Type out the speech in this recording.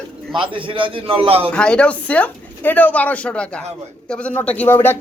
মাদি সিরাজি নল্লা। হ্যাঁ, এটাও সেম, এটাও 1200 টাকা। হ্যাঁ ভাই। এবার নটটা কিভাবে ডাক।